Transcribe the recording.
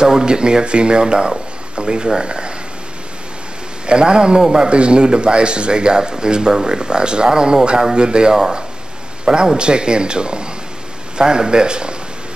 I would get me a female dog and leave her in there. And I don't know about these new devices they got for these burglary devices. I don't know how good they are, but I would check into them, find the best one.